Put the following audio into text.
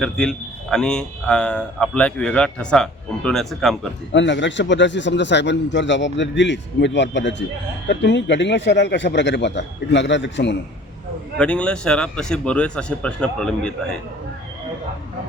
करतील आणि आपला एक वेगळा ठसा उमटवण्याचं काम करतील. आणि नगराध्यक्ष पदाची समजा साहेबांनी तुमच्यावर जबाबदारी दिलीच उमेदवार पदाची, तर तुम्ही गडहिंग्लज शहराला कशा प्रकारे पाहता एक नगराध्यक्ष म्हणून? गडहिंग्लज शहरात तसे बरेच असे प्रश्न प्रलंबित आहेत.